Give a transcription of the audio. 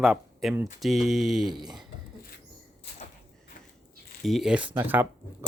หรับ MG ES นะครับ